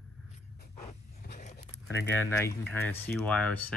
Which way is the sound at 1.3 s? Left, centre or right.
Left.